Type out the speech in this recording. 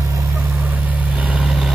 (no speech)